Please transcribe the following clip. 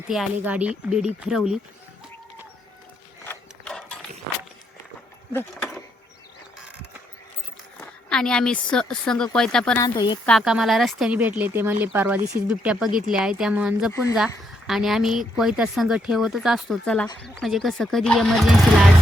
ते आले, गाडी बेडी फिरवली. आणि आम्ही संग कोयता पण आणतो. एक काका मला रस्त्याने भेटले, ते म्हणले परवा दिवशीच बिबट्या बघितले आहे, त्यामुळे जपून जा. आणि आम्ही कोयता संग ठेवतच असतो. चला, म्हणजे कसं कधी इमर्जन्सीला.